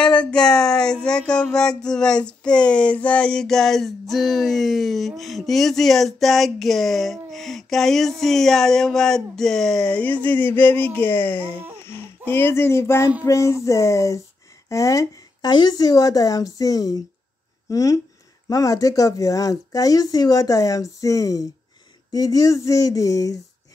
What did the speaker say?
Hello guys, welcome back to my space. How you guys doing? Do you see your star girl? Can you see her over there? You see the baby girl? Do you see the fine princess? Eh? Can you see what I am seeing? Hmm? Mama, take off your hands. Can you see what I am seeing? Did you see this?